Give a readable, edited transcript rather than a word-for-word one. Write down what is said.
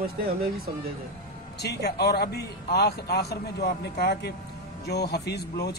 समझते हैं, हमें भी समझा जाए। ठीक है। और अभी आखिर में जो आपने कहा कि जो हफीज़ बलोच।